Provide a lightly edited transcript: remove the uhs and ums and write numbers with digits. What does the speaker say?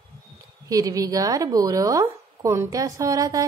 हिरवीगार बोरं कोणत्या शहरात आहे?